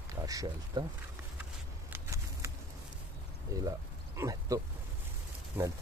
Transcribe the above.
A scelta e la metto nel.